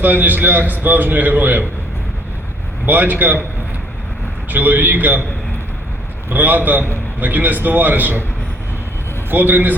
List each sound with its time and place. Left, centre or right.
0.0 s a man's voice: right
2.8 s a man's voice: right
4.4 s a man's voice: right
6.3 s a man's voice: right
9.3 s a man's voice: right